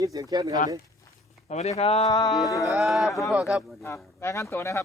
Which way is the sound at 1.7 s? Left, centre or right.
Left.